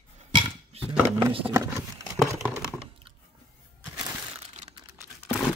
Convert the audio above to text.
Все на месте.